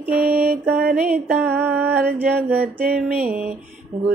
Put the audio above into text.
के करतार जगत में।